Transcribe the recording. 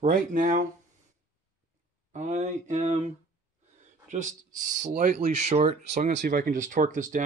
Right now, I am just slightly short, so I'm going to see if I can just torque this down.